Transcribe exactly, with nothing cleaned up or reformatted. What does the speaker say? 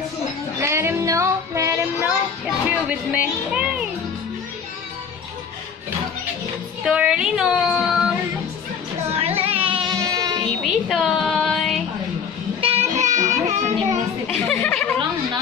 Let him know, let him know if you're with me. Hey! Torlino! Baby toy! Lang na.